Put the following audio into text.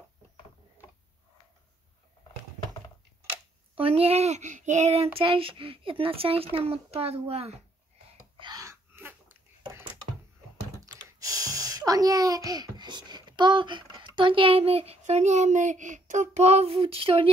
O nie, jedna część nam odpadła. O nie, bo toniemy, to powódź, to nie.